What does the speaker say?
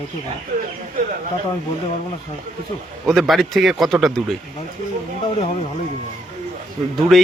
হতে পারে, তা তো আমি বলতে পারবো না সব কিছু। ওদের বাড়ির থেকে কতটা দূরে? বাড়িতে মোটামুটি হবে, ভালোই দূরে হবে। দূরে।